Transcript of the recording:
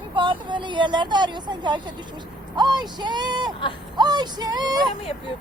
Bir bağırdı böyle yerlerde arıyor sanki Ayşe düşmüş. Ayşe! Ayşe! Numara mı yapıyor?